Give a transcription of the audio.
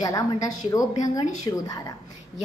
ज्याला म्हणतात शिरोभ्यंग आणि शिरोधारा.